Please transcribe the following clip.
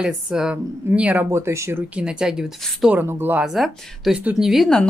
Палец не работающей руки натягивает в сторону глаза. То есть тут не видно, но